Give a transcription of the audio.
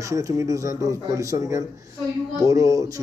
ماشینتو میدزدن، پلیسا می‌گن برو.